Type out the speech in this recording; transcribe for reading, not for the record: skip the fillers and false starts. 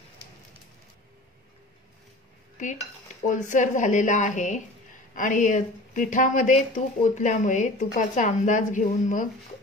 पीठ ओलसर झालेलं आहे आणि पिठामध्ये तूप ओतल्यामुळे तुपाचा अंदाज घेऊन मग.